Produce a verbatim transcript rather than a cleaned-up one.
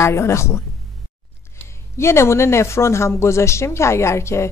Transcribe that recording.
جریان خون. یه نمونه نفرون هم گذاشتیم که اگر که.